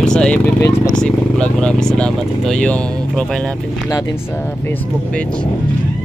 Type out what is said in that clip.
Sa FB page, Magsipok Vlog, maraming salamat. Ito yung profile natin sa Facebook page.